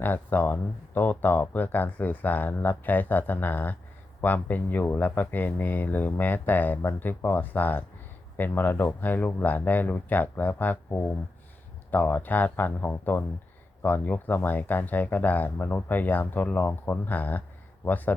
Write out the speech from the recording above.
อักษรโต้ตอบเพื่อการสื่อสาร รับใช้ศาสนา ความเป็นอยู่และประเพณี หรือแม้แต่บันทึกประวัติศาสตร์ เป็นมรดกให้ลูกหลานได้รู้จักและภาคภูมิต่อชาติพันธุ์ของตน ก่อนยุคสมัยการใช้กระดาษ มนุษย์พยายามทดลองค้นหาวัส